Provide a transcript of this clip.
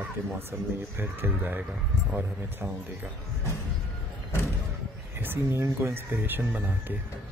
के मौसम में ये फिर खिल जाएगा और हमें छाँव देगा। इसी नीम को इंस्पिरेशन बना के।